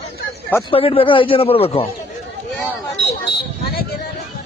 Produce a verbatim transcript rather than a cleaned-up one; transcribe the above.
ಹತ್ತು ಪ್ಯಾಕೆಟ್ ಬೇಕಾದ್ರೆ ಐದು ಜನ ಬರಬೇಕು.